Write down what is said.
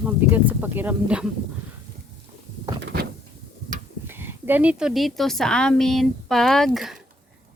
Mabigat sa pakiramdam. Ganito dito sa amin pag